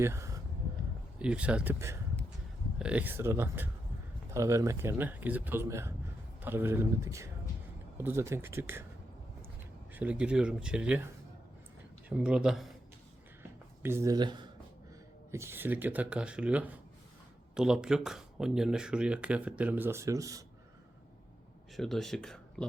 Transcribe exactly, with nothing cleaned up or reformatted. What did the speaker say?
Yükseltip e, ekstradan para vermek yerine gezip tozmaya para verelim dedik. O da zaten küçük. Şöyle giriyorum içeriye. Şimdi burada bizleri iki kişilik yatak karşılıyor. Dolap yok. Onun yerine şuraya kıyafetlerimizi asıyoruz. Şurada ışık.